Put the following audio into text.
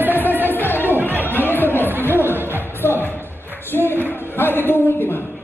Stai, stai, stai, stai, nu! Mai este o piesă. Una, stop. Și haide tu ultima.